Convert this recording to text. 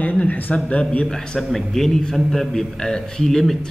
ان الحساب ده بيبقى حساب مجاني، فانت بيبقى في limit.